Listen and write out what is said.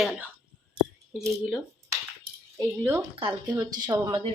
গেল। যেগুলো এগুলো কালকে হচ্ছে সব আমাদের।